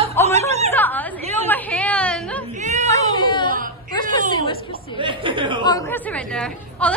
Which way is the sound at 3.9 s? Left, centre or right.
Centre.